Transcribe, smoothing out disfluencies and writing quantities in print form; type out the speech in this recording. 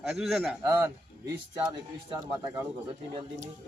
હજુ છે ને. હા, 20/4 21/4 માતા કાળુ ભગતની મેલડીની.